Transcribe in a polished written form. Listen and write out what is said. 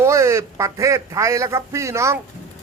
ประเทศไทยแล้วครับพี่น้อง